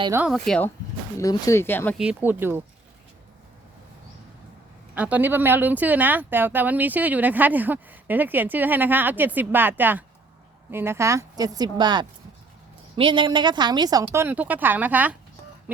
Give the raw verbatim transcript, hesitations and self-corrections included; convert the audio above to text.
เนาะมะเขียว ลืมชื่ออีกแกเมื่อกี้พูดอยู่ อ่ะตอนนี้ป้าแมวลืมชื่อนะ แต่แต่มันมีชื่ออยู่นะคะ เดี๋ยวเดี๋ยวจะเขียนชื่อให้นะคะ เอาเจ็ดสิบบาทจ้ะ นี่นะคะเจ็ดสิบบาท มีในในกระถางมีสองต้นทุกกระถางนะคะ